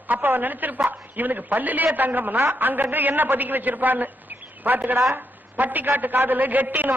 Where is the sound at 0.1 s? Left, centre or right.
Right.